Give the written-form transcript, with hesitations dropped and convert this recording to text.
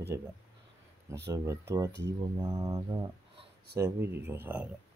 ဖြစ်တယ်ဗျ။ဆိုပြီးတော့သူကဒီပေါ်မှာက10 ပေတွေထွက်ထားတယ်။